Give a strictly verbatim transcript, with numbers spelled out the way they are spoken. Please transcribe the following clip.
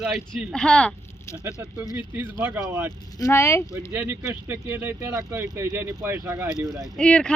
जायची. हा. आता तुम्ही तीच बघा वाट. नाही. पण ज्यांनी कष्ट केलंय त्याला कळतंय, ज्यांनी पैसा घालवलाय. ईर.